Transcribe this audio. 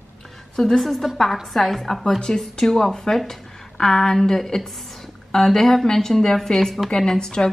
So this is the pack size. I purchased two of it, and it's they have mentioned their Facebook and